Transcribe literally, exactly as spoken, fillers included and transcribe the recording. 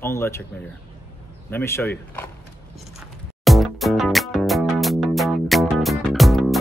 Own electric meter. Let me show you.